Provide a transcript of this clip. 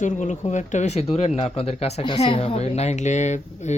স্টোরগুলো খুব একটা বেশি দূরের না, আপনাদের কাছাকাছি হবে। নাইলে।